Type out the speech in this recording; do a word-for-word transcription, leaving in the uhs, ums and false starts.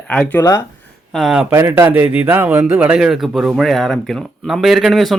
ஆக்சுவலாக பதினெட்டாம் தேதி தான் வந்து வடகிழக்கு பருவமழை ஆரம்பிக்கணும். நம்ம ஏற்கனவே சொன்ன.